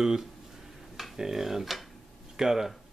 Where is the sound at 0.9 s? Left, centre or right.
Centre.